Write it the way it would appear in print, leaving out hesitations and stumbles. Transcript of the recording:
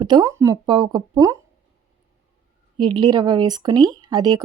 కప్పుతో 3/4 కప్పు ఇడ్లీ రవ్వ వేసుకుని అదే.